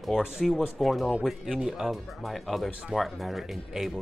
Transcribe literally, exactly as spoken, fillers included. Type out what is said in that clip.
or see what's going on with any of my other Smart Matter enabled.